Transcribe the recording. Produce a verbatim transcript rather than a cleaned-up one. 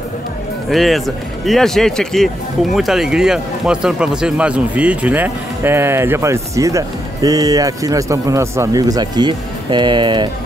Beleza. E a gente aqui com muita alegria mostrando para vocês mais um vídeo, né? É, de Aparecida. E aqui nós estamos com nossos amigos aqui. É,